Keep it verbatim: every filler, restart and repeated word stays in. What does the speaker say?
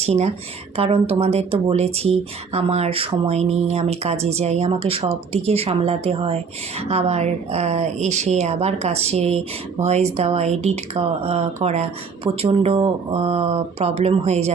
না, কারণ তোমাদের তো বলেছি আমার সময় নেই, আমি কাজে যাই, আমাকে সব দিকে সামলাতে হয়। আবার এসে আবার কাজ সেরে ভয়েস দেওয়া, এডিট করা প্রচণ্ড প্রবলেম হয়ে যায়।